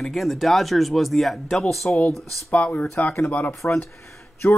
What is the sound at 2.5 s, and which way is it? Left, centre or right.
Speech, left.